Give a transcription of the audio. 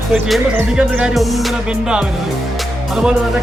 അപ്പോൾ ചെയ്യുമ്പോൾ ശ്രദ്ധിക്കേണ്ട കാര്യം, ഒന്നും ഇങ്ങനെ ബെൻഡാവരുത്. അതുപോലെ തന്നെ.